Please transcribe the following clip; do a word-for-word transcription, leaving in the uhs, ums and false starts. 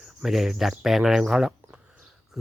ไม่ได้ดัดแปลงอะไรของเขาหรอก